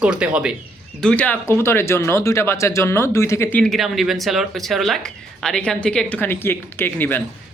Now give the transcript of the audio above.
করতে হবে। দুইটা কবুতরের জন্য, দুইটা বাচ্চার জন্য 2 থেকে 3 গ্রাম নেবেন সেরেলাক, আর এখান থেকে একটুখানি কেক নেবেন।